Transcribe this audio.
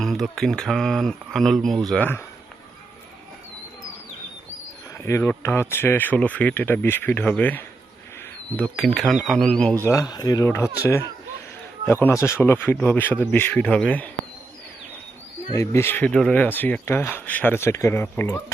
দক্ষিণ খান আনুল মৌজা। এই রোডটা হচ্ছে 16 ফিট, এটা 20 ফিট হবে। দক্ষিণ খান আনুল মৌজা। এই রোড হচ্ছে এখন আছে 16 ফিট, ভবিষ্যতে 20 ফিট হবে। এই 20 ফিট রোডে আছি একটা 4.5 কাঠা প্লট।